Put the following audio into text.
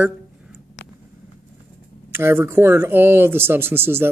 I have recorded all of the substances that